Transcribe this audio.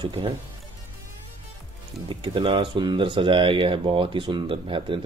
चुके हैं। कितना सुंदर सजाया गया है, बहुत ही सुंदर बेहतरीन।